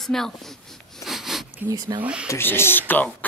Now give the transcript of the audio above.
Smell. Can you smell it? There's a skunk.